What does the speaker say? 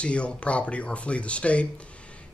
Conceal property or flee the state.